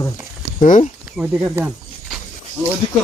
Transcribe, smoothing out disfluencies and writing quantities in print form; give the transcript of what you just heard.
হুম। ওইদিকের গান।